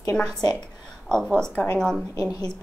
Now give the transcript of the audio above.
Schematic of what's going on in his